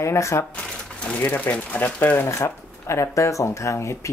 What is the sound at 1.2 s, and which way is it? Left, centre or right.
Speech, left.